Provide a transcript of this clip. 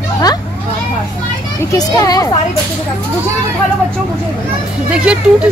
हाँ, ये किसका है? सारे बच्चों को मुझे भी बिठा लो बच्चों, मुझे भी बिठा लो। देखिए टूट।